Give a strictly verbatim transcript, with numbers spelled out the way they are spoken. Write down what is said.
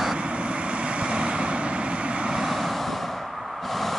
(no speech)